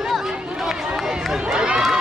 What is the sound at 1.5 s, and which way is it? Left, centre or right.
Run, right.